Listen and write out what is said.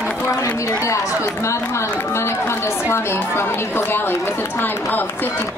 The 400-meter dash was Madhan Manikanda Swami from Neuqua Valley with a time of 50.